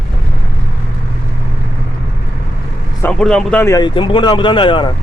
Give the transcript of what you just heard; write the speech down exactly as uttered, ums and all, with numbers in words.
సంపుడు చంపుతుంది, అది తెంపుకుంటూ చంపుతుంది అది. వాన.